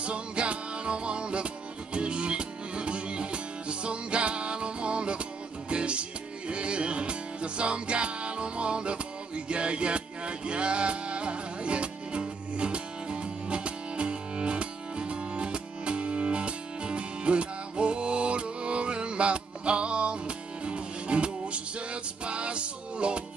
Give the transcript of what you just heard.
Some kind of wonderful, yes she is. Some kind of wonderful, yes she is. Some kind of wonderful, yeah, yeah, yeah, yeah, yeah. When I hold her in my arms, you know she sets my soul on.